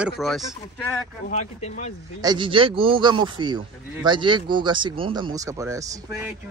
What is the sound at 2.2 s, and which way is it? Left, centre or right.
Speech, centre.